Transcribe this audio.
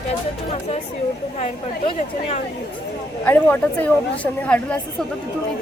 याच्यातून असा CO2 बाहेर पडतो, ज्याच्याने आग विझते. आणि वॉटरचं इव्हॉपरेशन, हायड्रोलायसिस होतं तिथून.